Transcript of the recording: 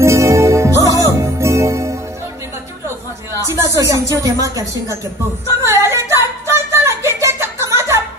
好好。这摆做新酒添仔夹先甲夹宝。怎会啊？你再来夹夹夹干嘛？